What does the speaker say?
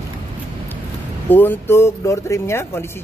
Untuk door trimnya kondisi